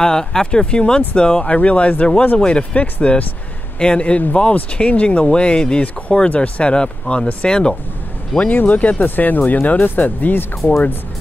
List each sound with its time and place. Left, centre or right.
0.0 s speech: centre
8.4 s speech: left